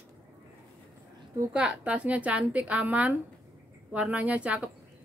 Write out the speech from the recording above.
Tuh Kak, tasnya cantik, aman, warnanya cakep.